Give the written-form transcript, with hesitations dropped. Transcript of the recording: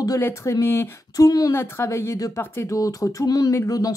De l'être aimé, tout le monde a travaillé de part et d'autre, tout le monde met de l'eau dans